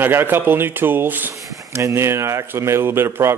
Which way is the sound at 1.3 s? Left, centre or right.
Right.